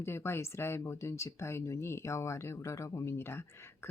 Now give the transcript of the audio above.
들과 이스라엘 모든 지파의 눈이 여호와를 우러러 봄이니라.